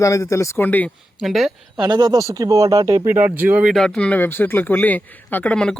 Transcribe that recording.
అనేది తెలుసుకోండి. అంటే annadatasukhiobhava.ap.gov.in అనే వెబ్సైట్లోకి వెళ్ళి అక్కడ మనకు